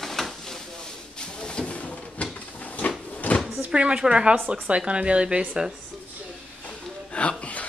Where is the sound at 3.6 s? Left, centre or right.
Right.